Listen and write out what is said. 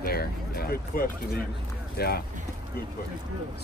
There. Yeah. Good question, Eden. Yeah. Good question.